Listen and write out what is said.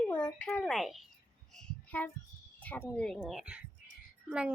Work เท่าไหร่ ถ้าทำอยู่อย่างเงี้ย มัน